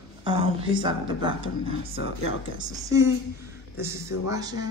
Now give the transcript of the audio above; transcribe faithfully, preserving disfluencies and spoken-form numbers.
Um, he's out of the bathroom now, so y'all guys will see. This is the washing.